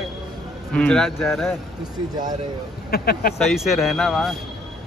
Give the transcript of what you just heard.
गुजरात जा रहा है, तुसी जा रहे हो, सही से रहना वहाँ।